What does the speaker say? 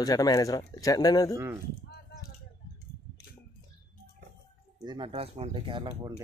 ചേട്ടൻ മാനേജറാ. ചേട്ടൻ തന്നെ ഇത്? ഇത് മദ്രാസ് പോണ്ട്, കേരള പോണ്ട്.